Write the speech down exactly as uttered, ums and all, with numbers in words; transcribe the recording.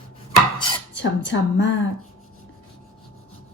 ฉ่ำๆมาก